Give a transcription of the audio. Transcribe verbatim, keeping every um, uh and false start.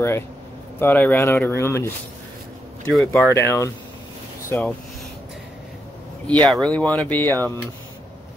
Where I thought I ran out of room and just threw it bar down. So yeah, I really want to be um,